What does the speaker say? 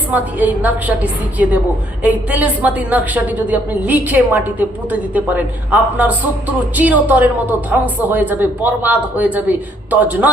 এই নকশাটি শিখিয়ে দেব। এই তেলেসমাতি নকশাটি যদি আপনি লিখে মাটিতে পুঁতে দিতে পারেন, আপনার শত্রু চিরতরের মতো ধ্বংস হয়ে যাবে, বরবাদ হয়ে যাবে, তছনছ।